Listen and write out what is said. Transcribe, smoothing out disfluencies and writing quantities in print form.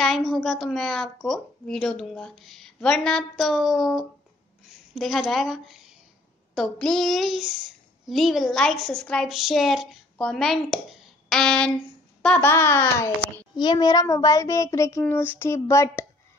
Time होगा तो मैं आपको वीडियो दूंगा, वरना तो देखा जाएगा। तो please leave a like, subscribe, share, comment and bye bye. ये मेरा मोबाइल भी एक ब्रेकिंग न्यूज़ थी, बट।